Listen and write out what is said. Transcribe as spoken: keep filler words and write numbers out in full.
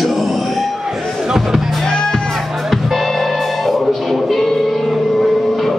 August fourteenth.